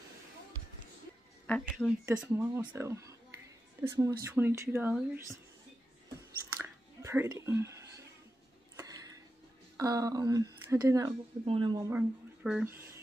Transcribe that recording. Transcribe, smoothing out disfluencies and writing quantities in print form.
Actually, this one also. This one was $22. Pretty. I did not vlog going to Walmart for.